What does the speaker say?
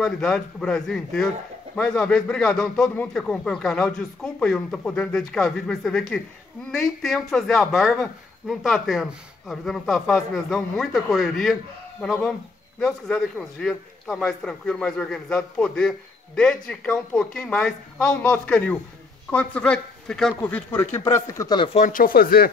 Qualidade pro Brasil inteiro. Mais uma vez, brigadão a todo mundo que acompanha o canal. Desculpa aí, eu não tô podendo dedicar vídeo, mas você vê que nem tempo de fazer a barba não tá tendo. A vida não tá fácil mesmo não, muita correria. Mas nós vamos, Deus quiser, daqui uns dias, tá mais tranquilo, mais organizado, poder dedicar um pouquinho mais ao nosso canil. Enquanto você vai ficando com o vídeo por aqui, empresta aqui o telefone, deixa eu fazer.